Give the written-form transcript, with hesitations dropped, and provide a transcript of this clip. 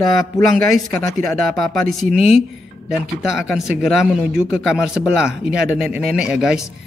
Udah pulang guys karena tidak ada apa-apa di sini dan kita akan segera menuju ke kamar sebelah. Ini ada nenek-nenek ya guys.